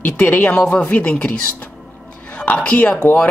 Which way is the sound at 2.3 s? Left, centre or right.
Left.